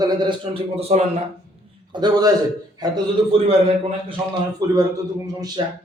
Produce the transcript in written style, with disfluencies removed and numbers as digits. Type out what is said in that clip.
তাহলে রেস্টুরেন্ট ঠিক মতো চলেন না। কথা বোঝা যাচ্ছে? হ্যাঁ, তো যদি পরিবারের কোনো একটা সন্তানের পরিবারের তো কোনো সমস্যা।